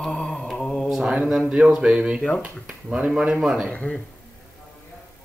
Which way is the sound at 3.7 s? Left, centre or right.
Centre.